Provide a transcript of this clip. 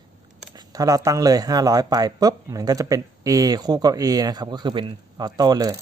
ถ้าเราตั้งเลย 500 ไปปุ๊บ มันก็จะเป็น A คู่กับ A นะครับ ก็คือเป็น auto เลย